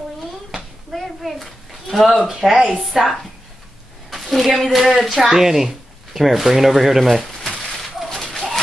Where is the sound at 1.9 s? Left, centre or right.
Centre.